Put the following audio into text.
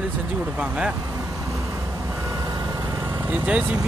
செஞ்சு கொடுப்பாங்க. இது ஜேசிபி.